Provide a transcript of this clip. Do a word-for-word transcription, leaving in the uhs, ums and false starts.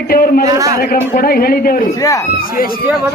ಅವ್ರ ಮೊದಲ ಕಾರ್ಯಕ್ರಮ ಕೂಡ ಹೇಳಿದ್ದೇವ್ರಿ.